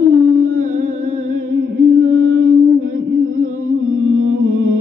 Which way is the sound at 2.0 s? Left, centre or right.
Right.